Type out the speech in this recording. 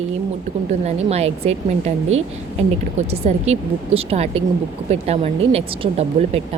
ఏం ముట్టుకుంటుందని మా ఎగ్జైట్మెంట్ అండి. అండ్ ఇక్కడికి వచ్చేసరికి book starting book పెట్టామండి. నెక్స్ట్ డబ్బులు పెట్టాము.